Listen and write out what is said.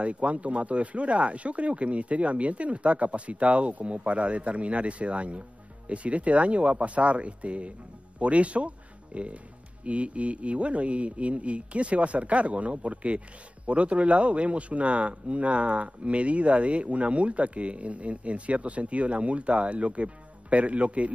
De cuánto mató de flora, yo creo que el Ministerio de Ambiente no está capacitado como para determinar ese daño. Es decir, este daño va a pasar por eso, y bueno, y ¿quién se va a hacer cargo, no? Porque por otro lado vemos una medida de una multa que en cierto sentido la multa lo que